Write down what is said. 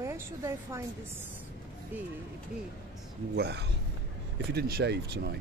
Where should I find this beard? Well, if you didn't shave tonight.